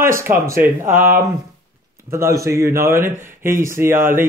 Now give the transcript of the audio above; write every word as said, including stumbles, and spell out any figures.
Comes in. Um, for those of you who know him, he's the uh, lead.